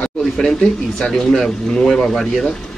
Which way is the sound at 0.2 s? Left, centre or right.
Centre.